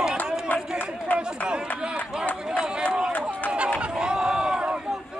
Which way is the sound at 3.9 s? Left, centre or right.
Centre.